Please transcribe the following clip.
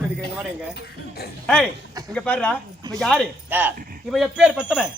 எடுக்கிறீங்க, வாடா இங்க. ஏய், இங்க பாருடா, இவ யாரு? இவ எப்பேர் பட்டவன்?